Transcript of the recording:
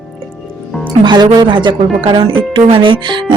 ভালো করে ভাজা করব, কারণ একটু মানে